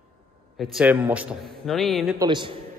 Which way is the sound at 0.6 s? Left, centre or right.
Centre.